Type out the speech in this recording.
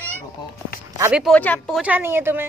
रुको। अभी पोछा पोछा नहीं है तुम्हें।